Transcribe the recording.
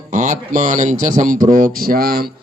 ఆత్మానంచ సంప్రోక్ష.